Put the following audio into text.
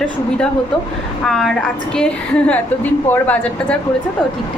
সুবিধা হতো। আর আজকে এতদিন পর বাজার টাজার করেছে তো ঠিকঠাক।